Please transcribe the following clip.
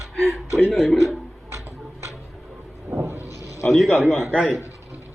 ไปไหนมาเนี่ย เอานี้ก่อนดีกว่าใกล้